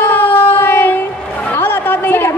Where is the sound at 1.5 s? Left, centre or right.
Left.